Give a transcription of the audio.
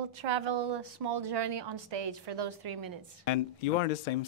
Travel, a small journey on stage for those 3 minutes. And you are the same.